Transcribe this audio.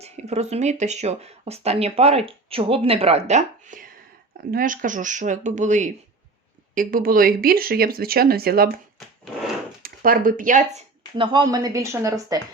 І ви розумієте, що остання пара, чого б не брати, да? Ну, я ж кажу, що якби було їх більше, я б, звичайно, взяла б пар би 5, нога у мене більше не росте.